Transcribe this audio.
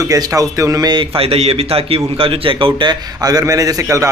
guest house थे उनमें एक फ़ायदा ये भी था कि उनका जो चेकआउट है, अगर मैंने जैसे कल रात